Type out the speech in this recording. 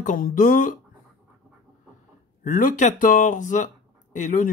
52, le 14 et le